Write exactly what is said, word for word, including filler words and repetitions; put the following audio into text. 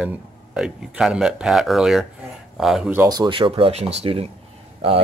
And I, you kind of met Pat earlier, uh, who's also a show production student. Uh,